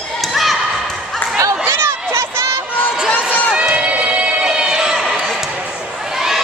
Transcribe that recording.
Oh, get up, Tressa! Come on, Tressa!